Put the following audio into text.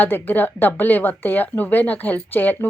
నా దగ్గర డబ్బు లేవు అత్తయ్య, నువ్వే నాకు హెల్ప్ చేయాలి.